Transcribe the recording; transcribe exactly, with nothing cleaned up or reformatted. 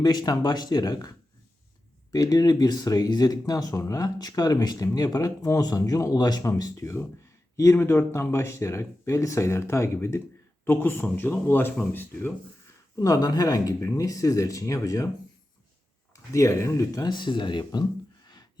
beşten başlayarak belirli bir sırayı izledikten sonra çıkarma işlemini yaparak on sonucuna ulaşmam istiyor. yirmi dörtten başlayarak belli sayıları takip edip dokuz sonucuna ulaşmam istiyor. Bunlardan herhangi birini sizler için yapacağım. Diğerlerini lütfen sizler yapın.